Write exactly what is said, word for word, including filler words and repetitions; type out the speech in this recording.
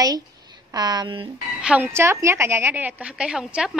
Um, hồng chớp nhé cả nhà nhé, đây là cây hồng chớp.